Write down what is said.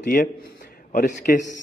है और इसके।